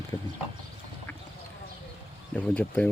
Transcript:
ครับ เดี๋ยวผมจะไป